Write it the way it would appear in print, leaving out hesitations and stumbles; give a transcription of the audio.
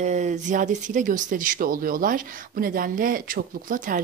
Ziyadesiyle gösterişli oluyorlar. Bu nedenle çoklukla tercih